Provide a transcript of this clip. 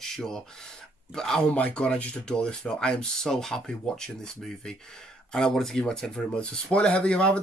Sure. But oh my god, I just adore this film. I am so happy watching this movie. And I wanted to give my 10 for a moment. So spoiler heavy, if I haven't.